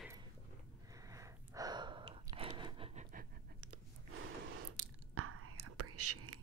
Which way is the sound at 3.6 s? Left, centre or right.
Right.